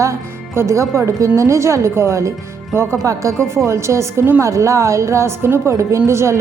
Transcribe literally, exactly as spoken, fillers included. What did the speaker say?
కొద్దిగా పొడిపిండిని జల్లుకోవాలి. ఒక పక్కకు ఫోల్డ్ చేసుకుని మరలా ఆయిల్ రాసుకుని పొడిపిండి జల్లు.